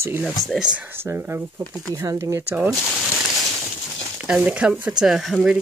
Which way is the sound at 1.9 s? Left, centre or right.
Right.